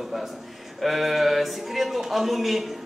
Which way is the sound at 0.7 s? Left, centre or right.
Centre.